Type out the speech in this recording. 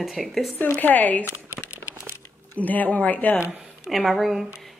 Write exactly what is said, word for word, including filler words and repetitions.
Take this suitcase, that one right there in my room.